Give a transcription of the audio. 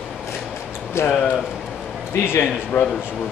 Vijay and his brothers were